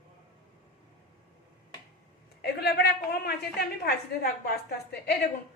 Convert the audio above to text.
এগুলো এবারে কম আঁচেতে আমি ভাজতে থাকবো আস্তে আস্তে। এই দেখুন।